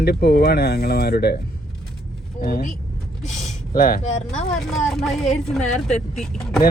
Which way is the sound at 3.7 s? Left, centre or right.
Left.